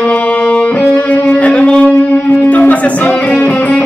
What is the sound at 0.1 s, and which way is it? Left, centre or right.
Music, left.